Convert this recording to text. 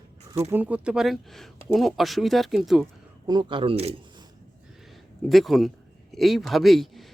রোপণ করতে পারেন, কোনো অসুবিধার কিন্তু কোনো কারণ নেই। দেখুন, এইভাবেই।